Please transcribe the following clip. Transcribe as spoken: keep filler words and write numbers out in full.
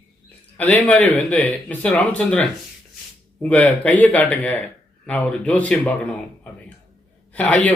அதே மாதிரி வந்து மிஸ்டர் ராமச்சந்திரன், உங்கள் கையை காட்டுங்க, நான் ஒரு ஜோசியம் பார்க்கணும் அப்படிங்க. ஐயோ.